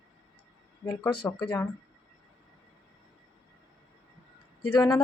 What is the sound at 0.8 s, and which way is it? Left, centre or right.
Speech, centre.